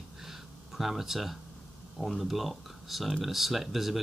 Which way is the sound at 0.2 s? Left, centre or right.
Centre.